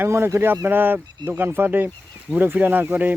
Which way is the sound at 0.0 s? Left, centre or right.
Right.